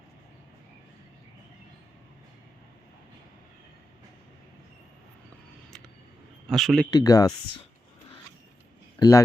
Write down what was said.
আসলে একটি গাছ।